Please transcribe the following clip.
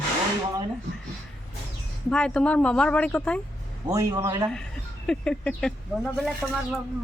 ওই বনবিলা। ভাই, তোমার মামার বাড়ি কোথায়? ওই বনবিলা। বনবেলা তোমার।